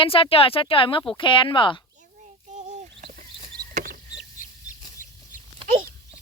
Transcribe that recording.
นสาวจ่อย สาวจ่อยเมือผูกแขนบ่